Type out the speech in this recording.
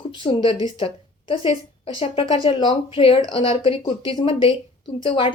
खूप सुंदर दिसतात. तसेच अशा प्रकारच्या लॉंग फ्लेअर्ड अनारकली कुर्तीजमध्ये तुमचं वाट.